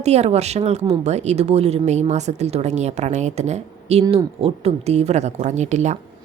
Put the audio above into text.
36 വർഷങ്ങൾക്ക് മുമ്പ് ഇതുപോലൊരു മെയ് മാസത്തിൽ തുടങ്ങിയ പ്രണയത്തിന് ഇന്നും ഒട്ടും തീവ്രത കുറഞ്ഞിട്ടില്ല.